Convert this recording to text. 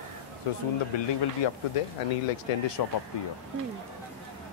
So soon the building will be up to there and he'll extend his shop up to here.